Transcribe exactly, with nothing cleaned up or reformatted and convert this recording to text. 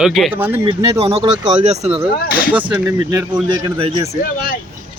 Okay. కొంతమంది mid night one o'clock call చేస్తున్నారు. Request అండి, mid night phone చేయకండి దయచేసి.